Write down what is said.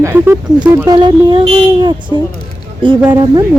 থেকে পুজোর ডালা নেওয়া হয়ে গেছে। এবার আমরা।